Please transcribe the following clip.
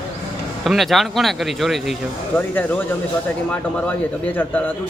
તમને જાણ કોણે કરી ચોરી થઈ છે? ચોરી થાય, રોજ અમે સોસાયટીમાં આંટો મારવા આવીએ તો બે ચાર તાળા તૂટી.